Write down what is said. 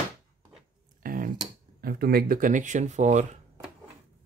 And I have to make the connection for